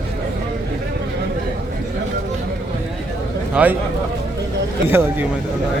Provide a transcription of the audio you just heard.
Hi. ഇല്ല, നോക്കി.